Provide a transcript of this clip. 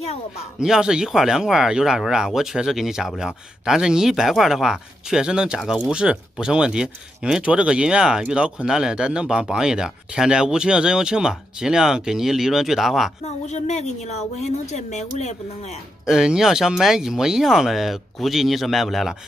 骗我吧？你要是一块两块有啥说啥，我确实给你加不了。但是你100块的话，确实能加个50，不成问题。因为做这个姻缘啊，遇到困难了，咱能帮帮一点。天灾无情，人有情嘛，尽量给你利润最大化。那我这卖给你了，我还能再买回来不能哎？你要想买一模一样的，估计你是买不来了。